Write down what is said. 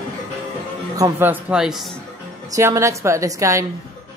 Come first place. See, I'm an expert at this game.